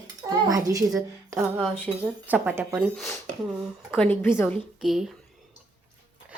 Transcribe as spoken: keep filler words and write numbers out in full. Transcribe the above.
भाजी शिजत शिजत चपात्या पण कणिक भिजवली की.